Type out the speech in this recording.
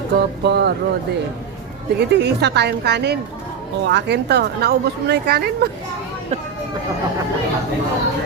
Koporode. Tigi-tigisa tayong kanin. O, akin to. Naubos mo na yung kanin mo.